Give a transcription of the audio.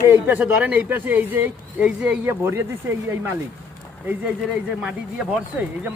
এই পাশে ধরেন, এই পাশে এই যে এই যে ইয়ে ভরিয়ে দিছে এই মালিক, এই যে মাটি দিয়ে ভরছে, এই যে।